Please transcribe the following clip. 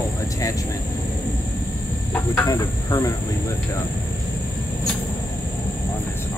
Attachment that would kind of permanently lift up on this.